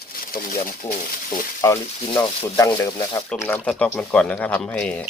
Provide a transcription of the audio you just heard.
ต้มยำกุ้งสูตร original สูตรดั้งเดิมนะครับ ต้มน้ำสต๊อกมันก่อนนะครับทำให้